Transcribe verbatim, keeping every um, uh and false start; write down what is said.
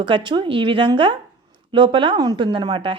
ఖర్చు ఈ విధంగా లోపల ఉంటుందన్నమాట.